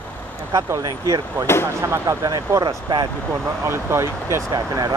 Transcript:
Katolinen kirkko, hiukan samankaltainen porraspääty kuin oli toi keskiaikainen.